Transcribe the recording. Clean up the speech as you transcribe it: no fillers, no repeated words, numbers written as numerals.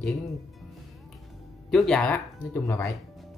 Chuyển trước giờ á, nói chung là vậy.